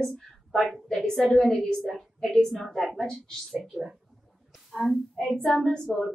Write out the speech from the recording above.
But the disadvantage is that it is not that much secure. And examples for